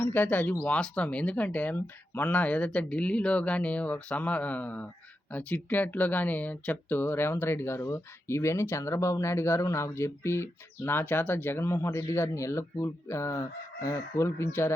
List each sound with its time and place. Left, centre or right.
0.0 s speech: left